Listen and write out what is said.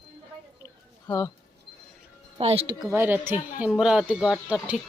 হ্যাঁ, পায়েসটুকু বাইরে থি, মোরাবতী ঘরটা ঠিক।